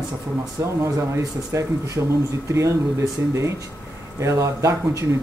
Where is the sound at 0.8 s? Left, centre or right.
Right.